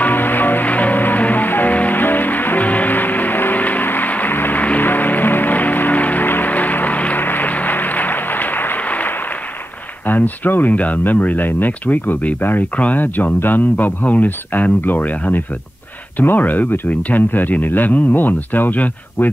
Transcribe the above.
And strolling down memory lane next week will be Barry Cryer, John Dunn, Bob Holness and Gloria Hunniford. Tomorrow, between 10:30 and 11, more nostalgia with